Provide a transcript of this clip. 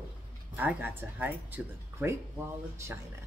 I got to hike to the Great Wall of China.